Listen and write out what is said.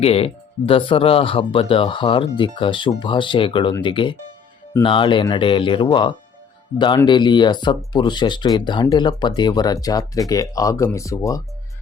ದಸರಾ ಹಬ್ಬದ ಹಾರ್ದಿಕ ಶುಭಾಶಯಗಳೊಂದಿಗೆ ನಾಳೆ ನಡೆಯಲಿರುವ ದಾಂಡೇಲಿಯ ಸತ್ಪುರುಷ ಶ್ರೀ ದಾಂಡೇಲಪ್ಪ ದೇವರ ಜಾತ್ರೆಗೆ ಆಗಮಿಸುವ.